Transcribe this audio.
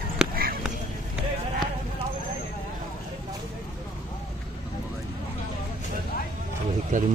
वही।